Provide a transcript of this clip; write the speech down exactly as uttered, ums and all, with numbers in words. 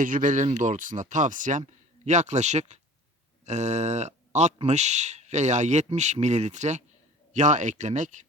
Tecrübelerim doğrultusunda tavsiyem yaklaşık e, altmış veya yetmiş mililitre yağ eklemek.